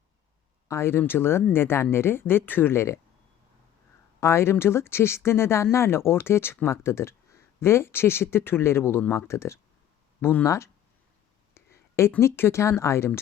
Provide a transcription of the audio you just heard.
Ayrımcılığın nedenleri ve türleri. Ayrımcılık çeşitli nedenlerle ortaya çıkmaktadır ve çeşitli türleri bulunmaktadır. Bunlar: etnik köken ayrımcılığı.